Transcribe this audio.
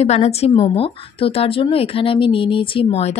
বানাচ্ছি মোমো, তো তার জন্য এখানে আমি নিয়ে নিয়েছি ময়দা।